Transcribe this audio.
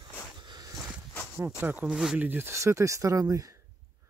Вот так он выглядит с этой стороны.